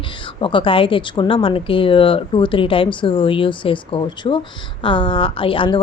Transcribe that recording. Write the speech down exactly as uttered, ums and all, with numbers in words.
ఒక కాయ తెచ్చుకున్న మనకి two three times use చేసుకోవచ్చు. అందు.